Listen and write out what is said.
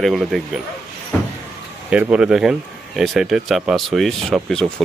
এগুলো দেখবেন। এরপরে দেখেন এই সাইডে চাপা সুইচ সব কিছু ফুল।